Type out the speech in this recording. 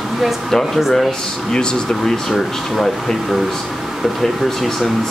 Dr. Ress uses the research to write papers. The papers he sends